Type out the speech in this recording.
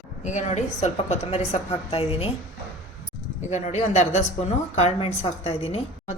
ಈಗ ನೋಡಿ, ಸ್ವಲ್ಪ ಕೊತ್ತಂಬರಿ ಸೊಪ್ಪು ಹಾಕ್ತಾಯಿದ್ದೀನಿ. ಈಗ ನೋಡಿ, ಒಂದು ಅರ್ಧ ಸ್ಪೂನು ಕಾಳು ಮೆಣಸು ಹಾಕ್ತಾಯಿದ್ದೀನಿ.